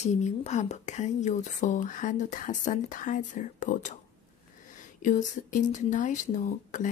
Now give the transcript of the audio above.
Qiming pump can use for hand sanitizer bottle. Use international.